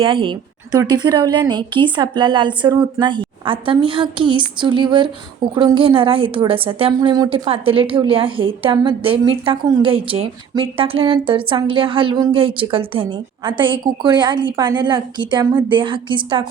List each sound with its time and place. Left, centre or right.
0.0 s a woman's voice: right